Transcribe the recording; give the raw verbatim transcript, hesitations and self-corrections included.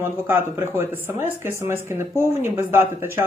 Адвокату приходять смски, смски неповні, без дати та часу.